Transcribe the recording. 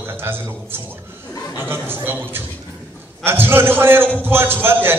Katazi no gupfumura, akabivuga gutyo. Ati noneho rero kuko iwacu babyariye.